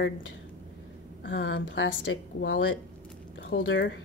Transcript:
Plastic wallet holder.